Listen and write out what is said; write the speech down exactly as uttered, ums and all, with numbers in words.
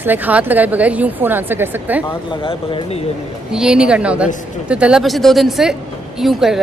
Like हाथ लगाए बगैर यूं फ़ोन आंसर कर सकते हैं। हाथ लगाए बगैर नहीं, ये नहीं ये नहीं करना होता। तो तल्हा पिछले दो दिन से यूं कर रहा है।